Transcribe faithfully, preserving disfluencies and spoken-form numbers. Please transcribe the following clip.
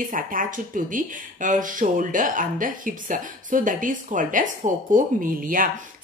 Is attached to the uh, shoulder and the hips. So that is called as phocomelia.